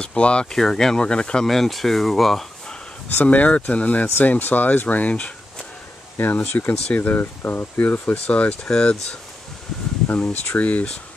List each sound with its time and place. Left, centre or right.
0.0 s speech: centre
3.1 s speech: left
6.3 s speech: left
8.3 s speech: left
10.0 s speech: left